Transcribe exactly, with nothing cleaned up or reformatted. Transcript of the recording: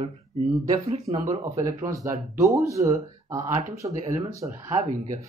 definite number of electrons that those uh, atoms of the elements are having.